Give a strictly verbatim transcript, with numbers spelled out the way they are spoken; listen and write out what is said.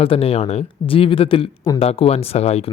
തന്നെയാണ് ജീവിതത്തിൽ ഉണ്ടാക്കുവാൻ സഹായിക്കുന്നത്.